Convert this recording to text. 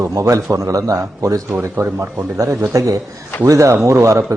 Mobile ಫೋನ್ಗಳನ್ನು ಪೊಲೀಸರು recovery ಮಾಡಿಕೊಂಡಿದ್ದಾರೆ. ಜೊತೆಗೆ ಉಳಿದ ಮೂರು ಆರೋಪಿ.